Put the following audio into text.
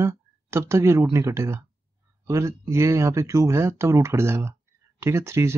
ना तब तक ये रूट नहीं कटेगा। अगर ये यहाँ पे क्यूब है तब रूट कट जाएगा, ठीक है। 3 से।